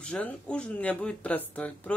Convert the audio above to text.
Ужин у меня будет простой.